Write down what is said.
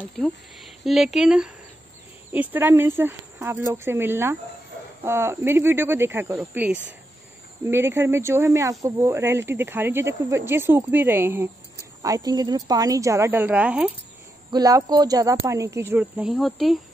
हूँ, लेकिन इस तरह मीन्स आप लोग से मिलना, मेरी वीडियो को देखा करो प्लीज़। मेरे घर में जो है मैं आपको वो रियलिटी दिखा रही हूँ। ये देखो ये सूख भी रहे हैं, I think इसमें पानी ज़्यादा डल रहा है। गुलाब को ज़्यादा पानी की ज़रूरत नहीं होती।